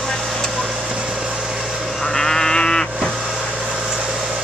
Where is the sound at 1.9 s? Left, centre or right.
Centre.